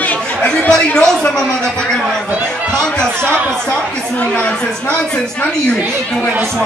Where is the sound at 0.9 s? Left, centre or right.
Centre.